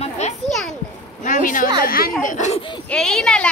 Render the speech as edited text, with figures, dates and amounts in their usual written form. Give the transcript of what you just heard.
ಮಾಮಿನ ಅಂದ್ ಏನಲ್ಲ.